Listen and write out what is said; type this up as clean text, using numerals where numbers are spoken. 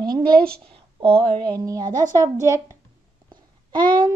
English or any other subject. And